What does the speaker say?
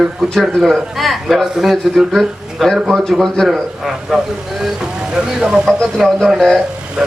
குச்சி எடுத்துக்கணும், மேல துணியை சுத்தி விட்டு நெருப்பை வச்சு கொளுத்திடணும். நம்ம பக்கத்துல வந்தோடனே.